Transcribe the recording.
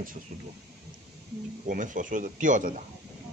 速度，我们所说的吊着打。